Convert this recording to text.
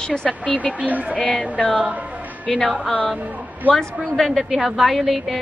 Activities and once proven that they have violated.